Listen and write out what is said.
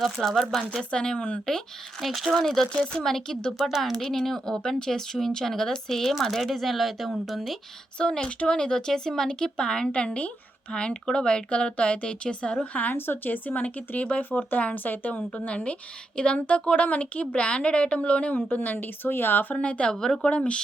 Flower bunches అనేవి ఉంటాయి. Next one ఇది వచ్చేసి మనకి దుపట్టా అండి. నేను ఓపెన్ చేసి చూపించాను కదా, సేమ్ అదే డిజైన్లో అయితే ఉంటుంది. So next one ఇది వచ్చేసి మనకి ప్యాంట్ అండి. ప్యాంట్ కూడా వైట్ కలర్తో అయితే ఇచ్చేసారు. హ్యాండ్స్ వచ్చేసి మనకి 3/4 హ్యాండ్స్ అయితే ఉంటుందండి. ఇదంతా కూడా మనకి బ్రాండెడ్ ఐటెంలోనే ఉంటుందండి. సో ఈ ఆఫర్ని అయితే ఎవ్వరు కూడా మిస్